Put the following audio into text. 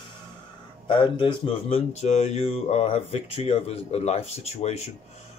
And there's movement. You have victory over a life situation.